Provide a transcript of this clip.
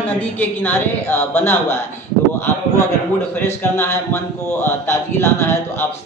नदी के किनारे बना हुआ है। तो आपको अगर मूड फ्रेश करना है, मन को ताजगी लाना है तो आप।